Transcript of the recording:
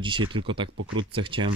Dzisiaj tylko tak pokrótce chciałem